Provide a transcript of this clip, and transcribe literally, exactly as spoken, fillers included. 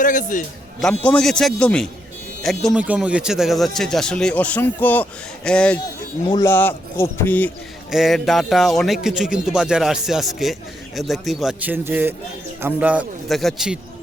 দাম কমে গেছে, একদমই একদমই কমে গেছে। দেখা যাচ্ছে যে আসলে অসংখ্য এ, মূলা, কপি, এ, ডাটা অনেক কিছু কিন্তু বাজারে আসছে আজকে। এ, দেখতেই পাচ্ছেন যে আমরা দেখাচ্ছি।